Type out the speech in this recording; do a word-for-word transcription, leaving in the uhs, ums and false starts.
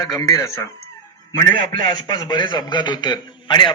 गंभीर असा. म्हणजे आपल्या आसपास बरेच अपघात होतात आणि.